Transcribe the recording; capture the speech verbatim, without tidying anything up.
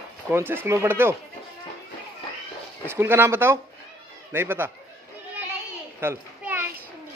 कौन से स्कूल में पढ़ते हो? स्कूल का नाम बताओ। नहीं पता? चल।